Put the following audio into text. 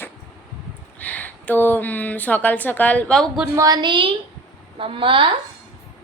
তো সকাল সকাল বাবু, গুড মর্নিং মাম্মা।